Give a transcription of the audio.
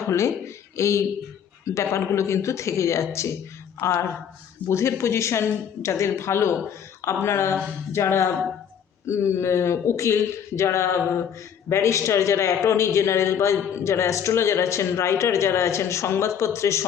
হলে এই ব্যাপারগুলো কিন্তু থেকে যাচ্ছে। আর বুধের পজিশন যাদের ভালো, আপনারা যারা উকিল, যারা ব্যারিস্টার, যারা অ্যাটর্নি জেনারেল বা যারা অ্যাস্ট্রোলজার আছেন, রাইটার যারা আছেন, সংবাদপত্রের।